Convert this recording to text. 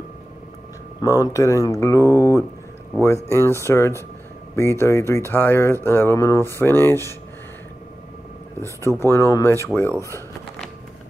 Mounted and glued with inserts, B33 tires and aluminum finish. It's 2.0 mesh wheels.